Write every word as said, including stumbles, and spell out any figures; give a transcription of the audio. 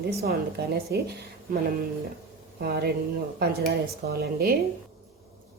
So అందుకనేసి మనం రెండు పంచదార వేసుకోవాలండి.